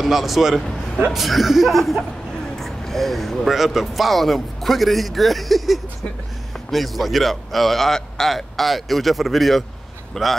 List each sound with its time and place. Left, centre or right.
0.0 s a man's voice: centre